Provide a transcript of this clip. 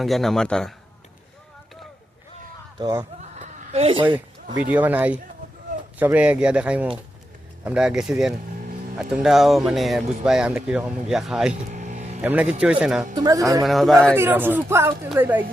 গিয়া নামার তারা। তো ওই ভিডিও বানাই, সবরে গিয়া দেখাইমু আমরা গেছি যেন, আর তোমরাও মানে বুঝবাই আমরা কিরকম গিয়া খাই। এমন কিচ্ছু হয়েছে না। তোমরা যদি আর মনে হয় তোমরা যদি এরকম সুযোগ পাও, তে যাইবাই।